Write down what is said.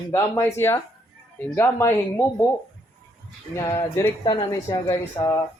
Gamay siya, hinggamay, hingmubo nya direkta na ni siya, guys, sa.